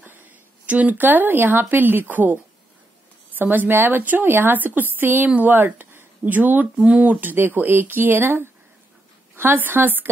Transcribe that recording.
चुनकर यहाँ पे लिखो। समझ में आया बच्चों? यहाँ से कुछ सेम वर्ड, झूठ मूठ, देखो एक ही है ना, हंस हंस।